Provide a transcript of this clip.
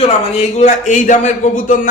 জোড়া, মানে এইগুলা এই দামের কবুতর না।